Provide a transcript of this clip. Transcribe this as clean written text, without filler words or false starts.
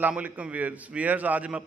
अस्सलाम व्यूअर्स, आज हम।